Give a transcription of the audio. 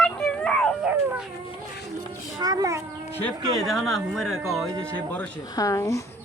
Chef কে দেখো না, হুমায়রা কও, এই যে শেফ, বড় শেফ। হ্যাঁ।